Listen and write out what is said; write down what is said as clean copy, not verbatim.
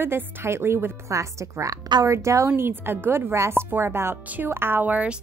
This tightly with plastic wrap. Our dough needs a good rest for about 2 hours.